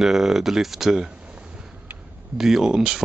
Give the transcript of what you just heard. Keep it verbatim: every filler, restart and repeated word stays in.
De, de lift uh, die ons.